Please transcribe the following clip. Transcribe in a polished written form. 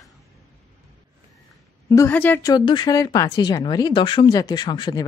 2014 সালের 5ই জানুয়ারি দশম জাতীয় সংসদ।